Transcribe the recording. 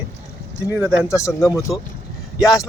तिन्ही नद्यांचा संगम होतो. या.